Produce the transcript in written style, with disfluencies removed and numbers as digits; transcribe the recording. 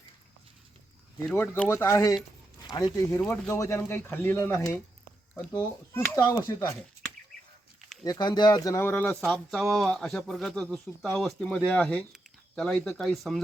हिरवट गवत आहे आणि ते हिरवट गवत त्यानं काही खाल्लेलं नाही, पण तो सुस्त अवस्थेत आहे. एखाद्या जनावराला साप चावावा अशा प्रकारचा तो सुप्त अवस्थेमध्ये आहे. त्याला इथं काही समज.